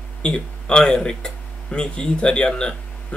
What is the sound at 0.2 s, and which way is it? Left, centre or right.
Speech, centre.